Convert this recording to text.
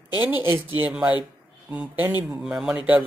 any HDMI, any monitor.